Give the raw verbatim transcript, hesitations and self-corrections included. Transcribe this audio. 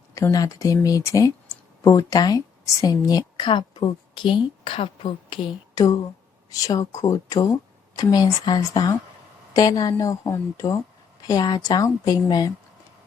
လူနာသတင်းမေးခြင်း ဘိုတိုင် စင်မြင့် ခပုကီ ခပုကီ ဒို ရှောခုဒို ထမင်းစားဆောင် တဲလာနိုဟွန်ဒို ဘုရားကျောင်းဗိမာန်။